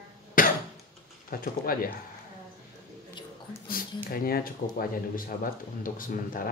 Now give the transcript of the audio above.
Cukup aja. Cukup aja. Kayaknya cukup aja dulu sahabat untuk sementara.